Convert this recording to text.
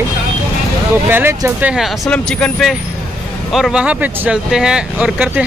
तो पहले चलते हैं असलम चिकन पे और वहाँ पे चलते हैं और करते हैं।